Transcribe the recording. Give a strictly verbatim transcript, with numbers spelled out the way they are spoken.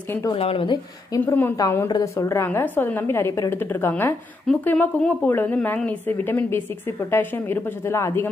Skin tone level வந்து improvement ஆகுன்றதை சொல்கிறாங்க. So அதை நம்பி நிறைய பேர் எடுத்துகிட்டு இருக்காங்க. முக்கியமாக குங்குமப்பூவில் வந்து manganese, vitamin B six, potassium, இரும்புச்சத்துலாம் அதிகமாக.